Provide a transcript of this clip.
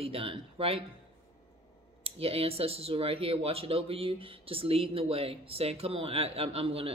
Done, right? Your ancestors are right here watching over you, just leading the way, saying, come on, I'm gonna.